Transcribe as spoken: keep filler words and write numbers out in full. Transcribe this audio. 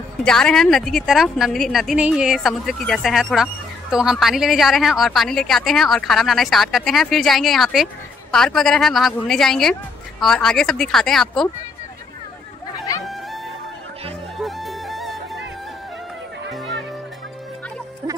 जा रहे हैं नदी की तरफ, नदी नदी नहीं ये समुद्र की जैसा है थोड़ा, तो हम पानी लेने जा रहे हैं और पानी लेके आते हैं और खाना बनाना स्टार्ट करते हैं। फिर जाएंगे यहाँ पे पार्क वगैरह है, वहाँ घूमने जाएंगे और आगे सब दिखाते हैं आपको।